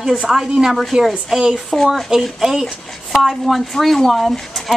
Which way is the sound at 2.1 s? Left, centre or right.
Centre.